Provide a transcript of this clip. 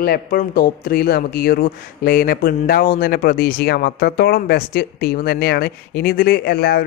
എപ്പോഴും ടോപ്പ് 3-ൽ നമുക്ക് ഈ ഒരു ലൈനപ്പ് ഉണ്ടാവുമെന്ന് തന്നെ പ്രതീക്ഷിക്കാം. അത്രത്തോളം ബെസ്റ്റ് ടീം തന്നെയാണ്. ഇനി ഇതിൽ എല്ലാവരും.